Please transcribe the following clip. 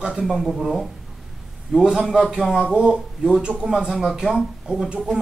똑같은 방법으로 요 삼각형하고 요 조그만 삼각형 혹은 조그만.